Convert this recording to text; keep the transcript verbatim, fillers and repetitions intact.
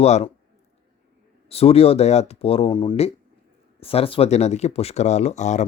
గురువారం సూర్యోదయాత్ పూర్వం నుండి సరస్వతి నదికి పుష్కరాలు ఆరంభం.